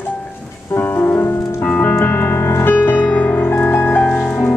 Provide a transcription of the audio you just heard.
(no speech)